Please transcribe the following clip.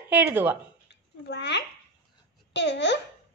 എഴുതുക. 1 2.